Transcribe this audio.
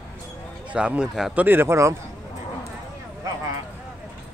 35,000 ตัวนี้เดี๋ยวพ่อน้อม 25